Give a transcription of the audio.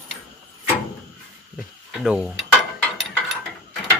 Đây, cái đồ.